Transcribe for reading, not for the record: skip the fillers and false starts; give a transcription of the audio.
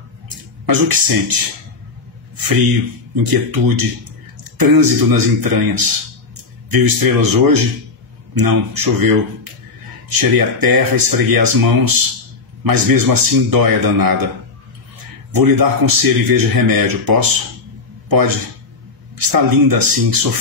Mas o que sente? Frio, inquietude, trânsito nas entranhas. Viu estrelas hoje? Não, choveu. Cheirei a terra, esfreguei as mãos, mas mesmo assim dói a danada. Vou lhe dar conselho em vez de remédio, posso? Pode. Está linda assim, sofrendo.